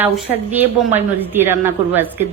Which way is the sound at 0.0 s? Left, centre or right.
Centre.